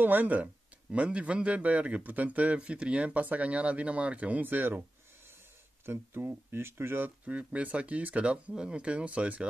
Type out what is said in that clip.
Holanda. Mandy van den Berg. Portanto, a anfitriã passa a ganhar à Dinamarca. 1-0. Portanto, isto já começa aqui, se calhar, não sei, se calhar.